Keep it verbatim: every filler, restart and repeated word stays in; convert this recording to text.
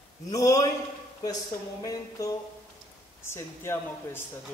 Noi questo momento sentiamo questa.